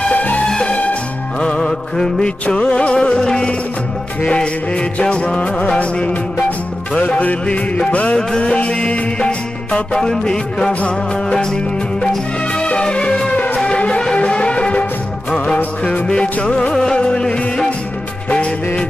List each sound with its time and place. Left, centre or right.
0.0 s music: left
10.7 s music: left
11.3 s music: centre